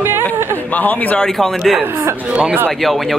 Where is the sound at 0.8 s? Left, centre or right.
Left.